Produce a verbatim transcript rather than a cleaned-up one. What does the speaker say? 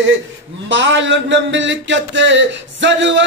माल न मिल्कियत ज़रूर।